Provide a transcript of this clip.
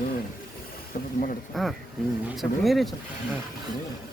చెప్పు, మీరే చెప్పు.